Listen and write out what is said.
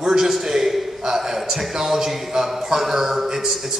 We're just a technology partner. It's